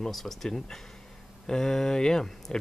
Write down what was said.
Most of us didn't. Yeah.